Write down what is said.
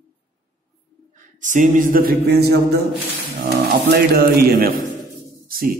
Same is the frequency of the applied EMF. See.